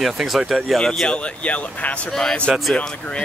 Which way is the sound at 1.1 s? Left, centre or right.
Left.